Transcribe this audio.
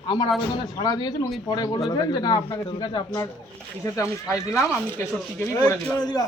আমার আবেদনে সাড়া দিয়েছেন। উনি পরে বলেছেন যে না, আপনাকে ঠিক আছে, আপনার ইসেতে আমি সাই দিলাম, আমি 63 কেবি করে দিলাম।